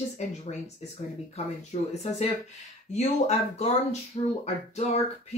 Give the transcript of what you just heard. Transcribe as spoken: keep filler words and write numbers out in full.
And dreams is going to be coming true. It's as if you have gone through a dark